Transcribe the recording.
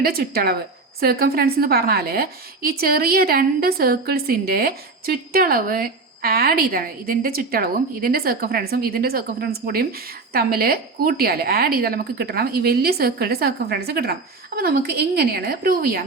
ചുറ്റളവ് സർക്കംഫറൻസ് എന്ന് പറഞ്ഞാൽ ഈ ചെറിയ രണ്ട് സർക്കിൾസിന്റെ ചുറ്റളവ് ആഡ് ചെയ്താണ്, ഇതിന്റെ ചുറ്റളവും ഇതിന്റെ സർക്കംഫറൻസും ഇതിന്റെ സർക്കംഫറൻസും കൂടിയും തമ്മിൽ കൂട്ടിയാൽ, ആഡ് ചെയ്താൽ നമുക്ക് കിട്ടണം ഈ വലിയ സർക്കിളിന്റെ സർക്കംഫറൻസ് കിട്ടണം. അപ്പോൾ നമുക്ക് എങ്ങനെയാണ് പ്രൂവ് ചെയ്യാം?